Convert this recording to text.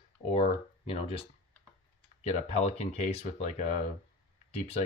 Or, you know, just get a Pelican case with like a deep